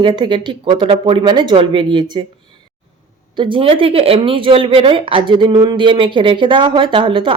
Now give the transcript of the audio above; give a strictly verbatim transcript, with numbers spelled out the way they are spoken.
থেকে ঠিক কতটা পরিমাণে জল বেরিয়েছে। তো ঝিঙে থেকে এমনিই জল বেরোয়, আর যদি নুন দিয়ে মেখে রেখে দেওয়া হয় তাহলে তো।